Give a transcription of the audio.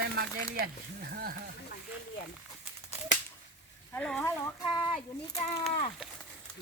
มักได้เรียน มันมักได้เรียน ฮัลโหล ฮัลโหลค่ะ อยู่นี่จ้า